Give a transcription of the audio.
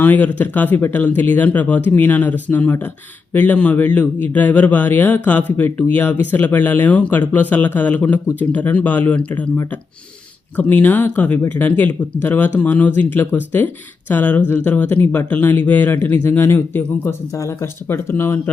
మామయ్య గారు వచ్చారు, కాఫీ పెట్టాలని తెలియదు అని ప్రభావతి మీనా నరుస్తుంది అనమాట. వెళ్ళమ్మా వెళ్ళు, ఈ డ్రైవర్ భార్య కాఫీ పెట్టు, ఈ ఆఫీసర్ల పెళ్ళాలేమో కడుపులో సల్ల కదలకుండా కూర్చుంటారని బాలు అంటాడు అనమాట. ఇంకా మీనా కాఫీ పెట్టడానికి వెళ్ళిపోతుంది. తర్వాత మనోజ్ ఇంట్లోకి వస్తే చాలా రోజుల తర్వాత నీ బట్టలు నలిగిపోయారంటే నిజంగానే ఉద్యోగం కోసం చాలా కష్టపడుతున్నావు అని.